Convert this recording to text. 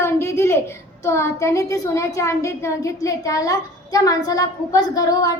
अंडे दिले. त्याने ते सोन्याचे अंडे घेतले. त्याला त्या माणसाला खूपच गर्व वाटला.